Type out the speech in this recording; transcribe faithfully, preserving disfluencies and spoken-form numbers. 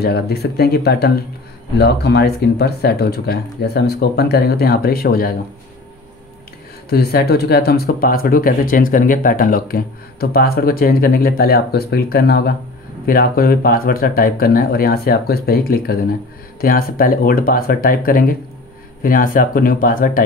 जाएगा। देख सकते हैं कि पैटर्न लॉक हमारे स्क्रीन पर सेट हो चुका है। जैसे हम इसको ओपन करेंगे तो यहाँ पर ही शो हो जाएगा। तो ये सेट हो चुका है। तो हम इसको पासवर्ड को कैसे चेंज करेंगे पैटर्न लॉक के, तो पासवर्ड को चेंज करने के लिए पहले आपको इस पर क्लिक करना होगा, फिर आपको जो भी पासवर्ड का टाइप करना है और यहाँ से आपको इस पर ही क्लिक कर देना है। तो यहाँ से पहले old password type करेंगे, फिर यहाँ से आपको new password type.